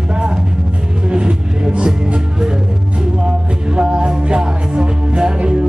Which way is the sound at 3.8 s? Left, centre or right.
Right.